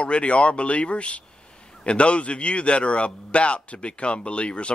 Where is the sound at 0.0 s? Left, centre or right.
Left.